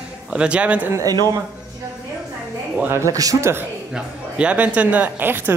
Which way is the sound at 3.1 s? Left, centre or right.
Right.